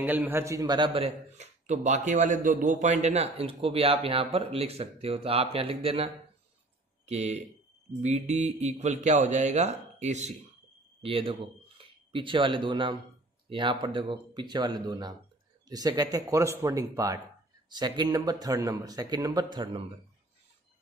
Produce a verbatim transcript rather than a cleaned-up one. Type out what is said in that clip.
Angle में हर चीज़ बराबर है। तो बाकी वाले दो दो पॉइंट है ना, इनको भी आप यहाँ पर लिख सकते हो। तो आप यहाँ लिख देना कि B D equal क्या हो जाएगा, ए सी। ये देखो पीछे वाले दो नाम, यहाँ पर देखो पीछे वाले दो नाम, इसे कहते हैं corresponding part, second number third number, second number third number.